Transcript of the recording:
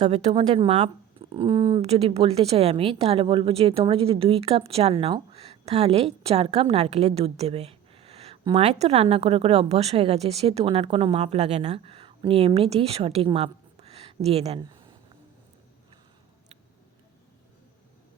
তবে তোমাদের মাপ যদি বলতে চাই আমি, তাহলে বলবো যে তোমরা যদি 2 কাপ চাল নাও তাহলে 4 কাপ নারকেলের দুধ দেবে। মায়ের তো রান্না করে করে অভ্যাস হয়ে গেছে, সেহেতু ওনার কোনো মাপ লাগে না, উনি এমনিতেই সঠিক মাপ দিয়ে দেন।